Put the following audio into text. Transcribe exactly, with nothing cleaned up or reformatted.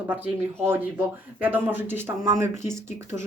Bardziej mi chodzi, bo wiadomo, że gdzieś tam mamy bliskich, którzy